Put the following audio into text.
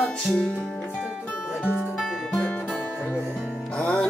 街。あ。